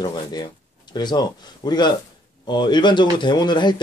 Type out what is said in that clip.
들어가야 돼요. 그래서 우리가 일반적으로 daemon을 할